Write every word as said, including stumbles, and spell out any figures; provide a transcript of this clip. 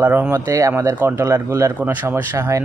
রহমতে আমাদের কন্ট্রোলারগুলোর কোনো সমস্যা হয় না।